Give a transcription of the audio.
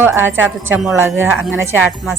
ചതച്ച മുളക്, അങ്ങനെ ചാട്ട്.